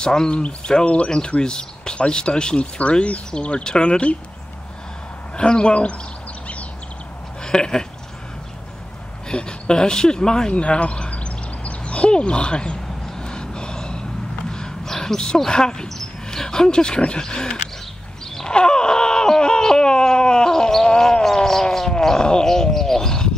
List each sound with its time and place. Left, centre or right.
0.0 s speech: centre
0.3 s speech: left
5.3 s speech: left
7.4 s a sound: centre
9.3 s speech: left
10.5 s a sound: left
16.3 s speech: centre
18.3 s groan: centre